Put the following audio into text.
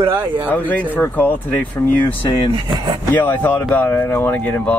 I was waiting for a call today from you saying, yo, I thought about it and I want to get involved.